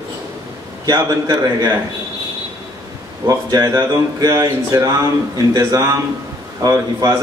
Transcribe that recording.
क्या बनकर रह गया है? वक्फ जायदादों का इंसराम, इंतज़ाम और हिफाजत।